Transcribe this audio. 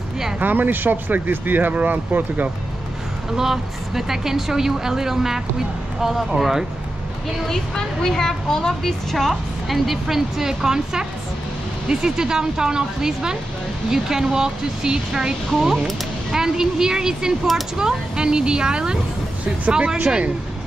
Yes. How many shops like this do you have around Portugal? A lot, but I can show you a little map with all of them. All right. In Lisbon, we have all of these shops and different concepts. This is the downtown of Lisbon. You can walk to see, it's very cool. And in here, it's in Portugal and in the islands. So it's a big chain.